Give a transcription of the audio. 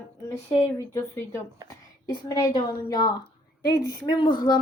Şey videosuydu. İsmi neydi onun ya? Neydi ismi? Mıhlama.